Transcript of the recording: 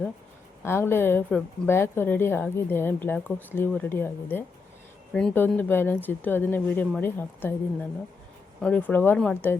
ಆಗಲೇ back ready ಆಗಿದೆ, black sleeve ready ಆಗಿದೆ. ಫ್ರಂಟ್ ಒಂದು ಬ್ಯಾಲೆನ್ಸ್ ಇತ್ತು, ಅದನ್ನೇ ವೀಡಿಯೋ ಮಾಡಿ ಹಾಕ್ತಾಯಿದ್ದೀನಿ ನಾನು. ನೋಡಿ, ಫ್ಲವರ್ ಮಾಡ್ತಾಯಿದ್ದೀನಿ.